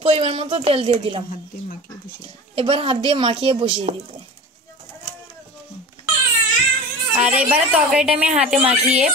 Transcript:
পরিমাণ মতো তেল দিয়ে দিলাম। হাত দিয়ে মাখিয়ে বসিয়ে দিব। এবার হাত দিয়ে মাখিয়ে বসিয়ে দিব। আর এবারে তরকারিটা আমি হাতে মাখিয়ে।